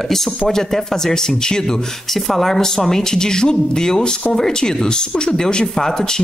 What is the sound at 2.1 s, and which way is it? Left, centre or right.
A woman's voice, centre.